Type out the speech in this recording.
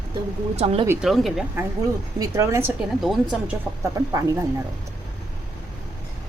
तर गूळ चांगलं वितळून घेऊया आणि गूळ वितळवण्यासाठी ना 2 चमचे फक्त आपण पाणी घालणार आहोत.